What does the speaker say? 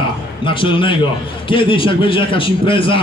Naczelnego. Kiedyś, jak będzie jakaś impreza,